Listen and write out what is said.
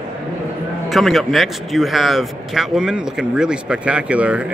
Coming up next, you have Catwoman looking really spectacular.